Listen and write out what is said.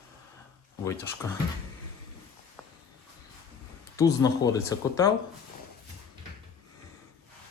Витяжка. Тут знаходиться котел.